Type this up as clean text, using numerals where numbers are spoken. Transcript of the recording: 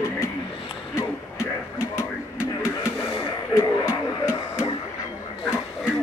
Me. So get my US or I'll cut you.